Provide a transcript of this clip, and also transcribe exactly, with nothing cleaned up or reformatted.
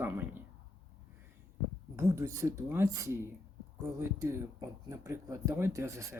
Камені. Будуть ситуації, коли ти, от, наприклад, давайте я за себе.